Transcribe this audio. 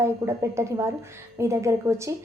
కూడా పెట్టని వారు మీ దగ్గరకు వచ్చి.